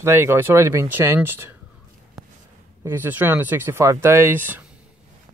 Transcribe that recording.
There you go, it's already been changed. It's 365 days.